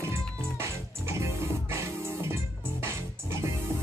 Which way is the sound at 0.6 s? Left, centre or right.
Right.